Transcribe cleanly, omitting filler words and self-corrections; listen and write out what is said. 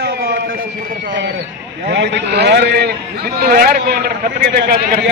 क्या बात है सुपरस्टार या मित्तू को अंडर खतरी दे कैच कर।